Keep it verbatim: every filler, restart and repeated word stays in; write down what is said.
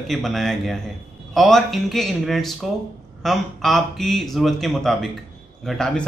के बनाया गया है और इनके इंग्रेडिएंट्स को हम आपकी ज़रूरत के मुताबिक घटा भी।